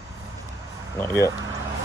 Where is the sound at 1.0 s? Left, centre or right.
Centre.